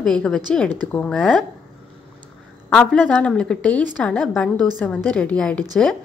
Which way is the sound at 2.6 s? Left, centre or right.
Left.